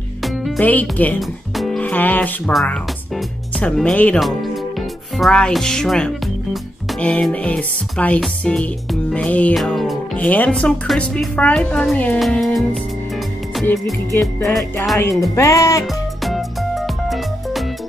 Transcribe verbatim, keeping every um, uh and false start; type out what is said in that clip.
Bacon, hash browns, tomato, fried shrimp, and a spicy mayo, and some crispy fried onions. See if you can get that guy in the back.